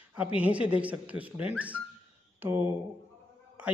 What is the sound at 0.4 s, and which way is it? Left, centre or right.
Speech, centre.